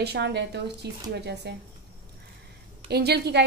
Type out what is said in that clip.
परेशान रहते हो इस चीज़ की वजह से। एंजल की।